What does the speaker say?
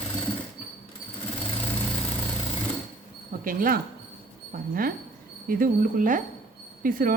ஓகேங்களா? பாருங்கள், இது உள்ளுக்குள்ளே பிசுறோட.